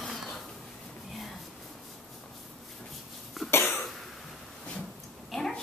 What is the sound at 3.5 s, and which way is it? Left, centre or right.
Cough, left.